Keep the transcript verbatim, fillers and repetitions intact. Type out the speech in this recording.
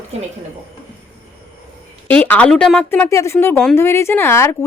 মেখে নেবো। এই আলুটা মাখতে মাখতে এত সুন্দর গন্ধ বেরিয়েছে না, আর।